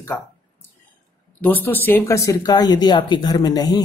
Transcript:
दोस्तों, सेब का सिरका यदि आपके घर में नहीं।